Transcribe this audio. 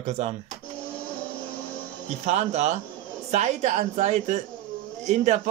Kurz an. Die fahren da Seite an Seite in der